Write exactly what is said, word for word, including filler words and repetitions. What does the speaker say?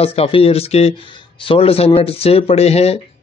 काफ़ी ईयर्स के sold assignment save पड़े हैं।